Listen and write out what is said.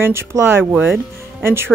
Inch plywood and